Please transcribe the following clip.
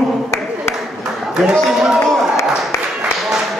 Gonna sing one more.